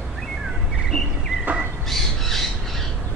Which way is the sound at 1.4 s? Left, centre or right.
Right.